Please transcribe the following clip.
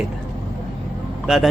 दादा.